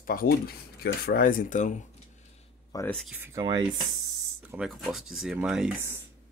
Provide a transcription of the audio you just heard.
Parrudo que o Ephrize, então parece que fica mais, como é que eu posso dizer, mais.